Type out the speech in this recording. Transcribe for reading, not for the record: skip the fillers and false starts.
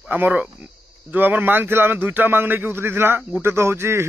ଆମର ଯୋଉ ଆମର ମାଙ୍ଗ ଥିଲା, ଆମେ ଦୁଇଟା ମାଙ୍ଗ ନେଇକି ଉତରିଥିଲା। ଗୋଟେ ତ ହଉଛି।